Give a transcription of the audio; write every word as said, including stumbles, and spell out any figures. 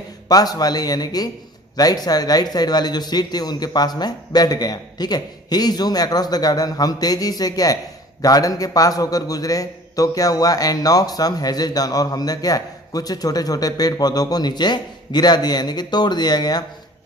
पास वाले यानी कि right side right side वाली जो सीट थी उनके पास में बैठ गया, ठीक है। He zoom across the garden, हम तेजी से क्या है गार्डन के पास होकर गुजरे तो क्या हुआ, and knock some hedges down, और हमने क्या है कुछ छोटे छोटे पेड़ पौधों को नीचे गिरा दिया यानी कि तोड़ दिया गया।